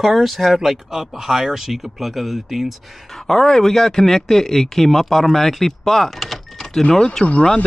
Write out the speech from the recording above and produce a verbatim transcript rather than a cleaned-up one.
Cars have like up higher so you could plug other things. All right, we got connected. It came up automatically, but in order to run the